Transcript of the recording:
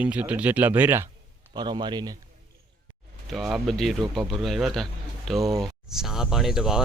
75 જેટલા ભર્યા પારો મારીને. તો આ બધી રોપા ભરવા આવ્યા હતા. તો ચા પાણી તો ભાવે.